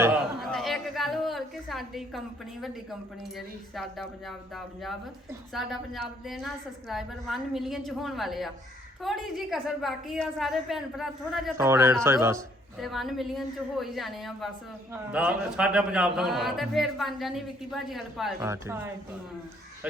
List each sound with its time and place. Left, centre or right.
0.0 s a woman's voice: centre